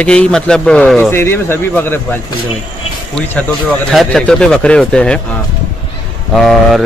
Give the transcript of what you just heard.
ही मतलब इस एरिया में सभी बकरे चलते हैं, पूरी छतों पे बकरे, हर छतों पे बकरे होते हैं। हाँ। और।